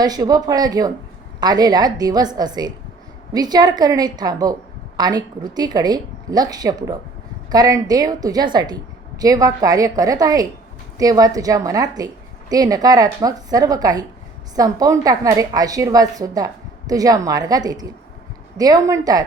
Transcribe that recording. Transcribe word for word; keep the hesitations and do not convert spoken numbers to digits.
शुभफळ घेऊन आलेला दिवस असेल. विचार करणे थांबव आणि कृतीकडे लक्ष पुरव, कारण देव तुझ्यासाठी जेव्हा कार्य करत आहे तेव्हा तुझ्या मनातले ते नकारात्मक सर्व काही संपवून टाकणारे आशीर्वादसुद्धा तुझ्या मार्गात येतील. देव म्हणतात.